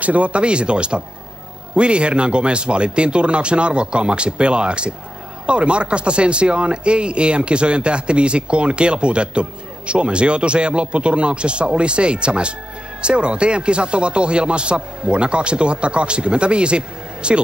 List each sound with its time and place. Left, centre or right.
0.0 s speech: right